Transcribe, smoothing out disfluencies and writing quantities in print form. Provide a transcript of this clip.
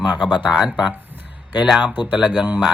Mga kabataan pa, kailangan po talagang.